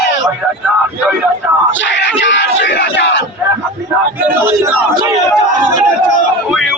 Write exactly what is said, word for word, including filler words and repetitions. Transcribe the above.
স্বৈরাচার, স্বৈরাচার। We.